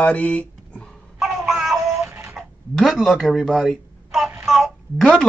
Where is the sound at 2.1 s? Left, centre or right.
Right.